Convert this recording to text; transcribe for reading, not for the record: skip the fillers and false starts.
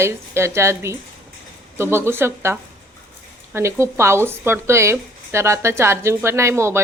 याच्या आधी तो बघू शकता. आणि खूप पाऊस पडतोय, तर आता चार्जिंग पण नाही मोबाईल.